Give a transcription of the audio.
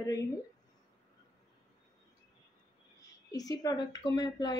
रही हूँ। इसी प्रोडक्ट को मैं अप्लाई।